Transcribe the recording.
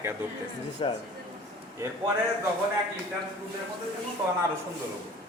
ধরতেছে। জি স্যার। এরপরে যখন 1 লিটার দুধের মধ্যে দেবো তখন আরো সুন্দর হবে।